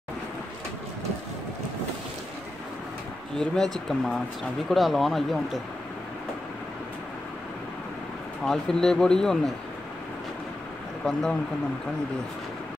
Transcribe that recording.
Pure magic అమ్మా, అవి కూడా లోన అయ్యే ఉంటాయి. ఆల్ఫిన్ లేబోడి ఉన్నాయి, అది కొందాం అనుకున్నాను కానీ ఇది.